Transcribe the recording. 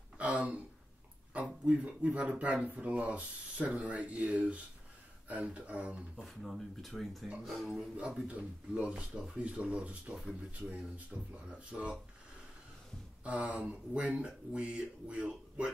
We've had a band for the last 7 or 8 years, and off and on in between things. And I've been done loads of stuff. He's done loads of stuff in between and stuff like that. So when we will,